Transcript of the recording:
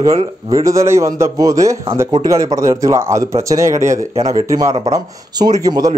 விடுதலை வந்தபோது அந்த கொட்டுக்காளி படத்தை எடுத்துக்கலாம், அது பிரச்சனையே கிடையாது. ஏன்னா வெற்றிமாறன் படம், சூரிக்கு முதல்.